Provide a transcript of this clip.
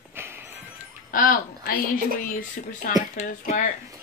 Oh, I usually use Supersonic for this part.